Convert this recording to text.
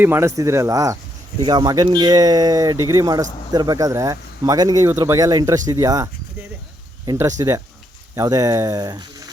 ಮಾಡಿಸ್ತಿದ್ದೀರಲ್ಲ, ಈಗ ಮಗನಿಗೆ ಡಿಗ್ರಿ ಮಾಡಿಸ್ತಿರ್ಬೇಕಾದ್ರೆ ಮಗನಿಗೆ ಇದ್ರ ಬಗ್ಗೆ ಎಲ್ಲ ಇಂಟ್ರೆಸ್ಟ್ ಇದೆಯಾ? ಇಂಟ್ರೆಸ್ಟ್ ಇದೆ. ಯಾವುದೇ.